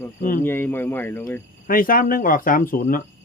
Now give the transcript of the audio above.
ใหญ่ม่อยๆ เลยเว้ย ให้ 31 ออก 30 เนาะ